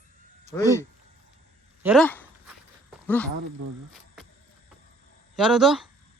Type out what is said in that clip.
ಯಾರ ಬ್ರೋ? ಯಾರದು?